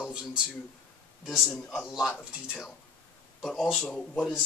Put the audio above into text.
Delves into this in a lot of detail, but also what is